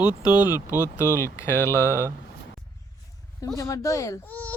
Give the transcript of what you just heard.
পুতুল পুতুল খেলা। তুমি কি আমার দোয়েল?